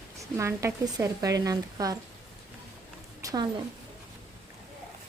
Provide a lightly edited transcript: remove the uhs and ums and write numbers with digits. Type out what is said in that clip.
మంటకి సరిపడినంత కారం చాలు.